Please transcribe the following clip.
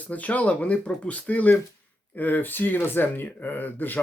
Спочатку вони пропустили всі іноземні держави.